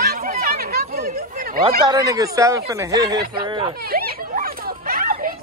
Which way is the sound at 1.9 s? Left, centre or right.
Centre.